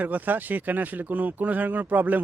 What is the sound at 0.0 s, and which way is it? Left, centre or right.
Speech, right.